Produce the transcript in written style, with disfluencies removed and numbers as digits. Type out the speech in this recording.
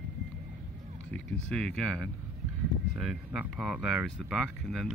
So you can see again, so that part there is the back, and then